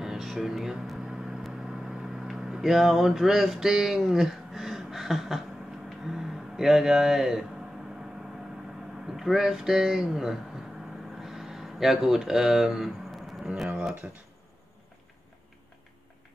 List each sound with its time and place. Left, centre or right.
0.0 s speech: centre
2.2 s a sound: centre
6.0 s speech: centre
9.1 s speech: centre
11.2 s a sound: centre
13.5 s speech: right